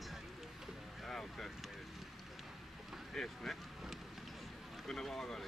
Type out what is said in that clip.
Ah, ok. Este, né? Ficou na bola agora.